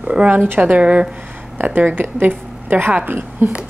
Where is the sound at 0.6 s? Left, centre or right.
Right.